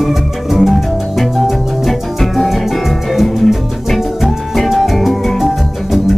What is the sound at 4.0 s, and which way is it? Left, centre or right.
Music, centre.